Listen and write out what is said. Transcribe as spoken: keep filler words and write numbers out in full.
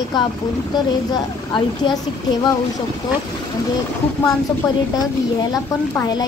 का आपण तर हे ज ऐतिहासिक ठेवा होऊ शकतो. म्हणजे खूप माणसं, पर्यटक ह्याला पण पाहायला.